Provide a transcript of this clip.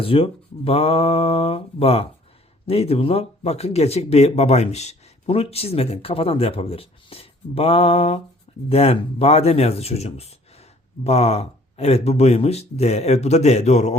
Yazıyor? Ba, ba. Neydi bunlar? Bakın gerçek B, babaymış. Bunu çizmeden kafadan da yapabilir. Badem. Badem yazdı çocuğumuz. Ba. Evet, bu B'ymış. D. Evet, bu da D. Doğru.